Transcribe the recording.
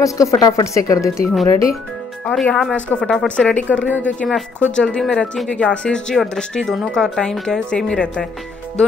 मैं इसको फटाफट से कर देती हूँ रेडी। और यहाँ मैं इसको फटाफट से रेडी कर रही हूँ क्योंकि मैं खुद जल्दी में रहती हूँ, क्योंकि आशीष जी और दृष्टि दोनों का टाइम क्या है सेम ही रहता है।